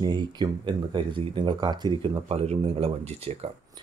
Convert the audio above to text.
സ്നേഹിക്കും എന്ന് കരുതി നിങ്ങൾ കാത്തിരിക്കുന്ന പലരും നിങ്ങളെ വഞ്ചിച്ചേക്കാം.